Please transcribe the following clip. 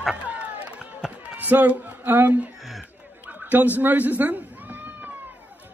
So, Guns N' Roses then?